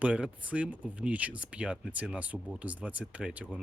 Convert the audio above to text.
Перед цим в ніч з п'ятниці на суботу з 23